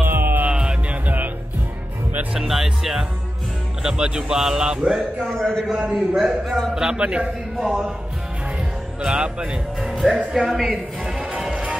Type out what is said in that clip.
Wah, ini ada merchandise ya. Ada baju balap. Welcome everybody, welcome. Berapa nih? Berapa nih? Let's come in.